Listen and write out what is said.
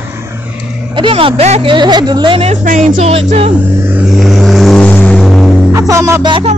And then my back, it had to lend its pain to it too. I told my back, I'm